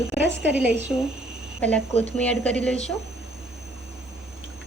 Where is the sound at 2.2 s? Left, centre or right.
Centre.